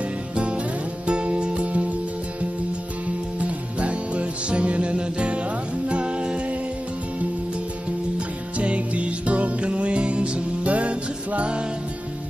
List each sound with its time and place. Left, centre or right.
1.0 s music: right
3.3 s music: right
8.5 s music: right